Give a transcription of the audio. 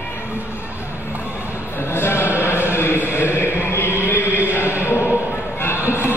다시 한번 말씀드리겠습니다. 경기 200이 아니고.